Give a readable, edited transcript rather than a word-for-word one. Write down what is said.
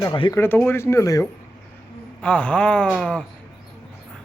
नका, इकडे तर ओरिजिनल आहे हो. आहा.